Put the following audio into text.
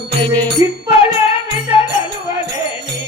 తిప్పలేమి తలలువలేని.